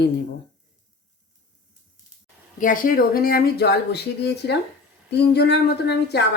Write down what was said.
নেব। গ্যাসের ওভেনে আমি জল বসিয়ে দিয়েছিলাম। তিনজনের মতন আমি চা।